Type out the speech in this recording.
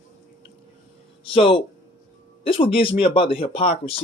So, this what gets me about the hypocrisy.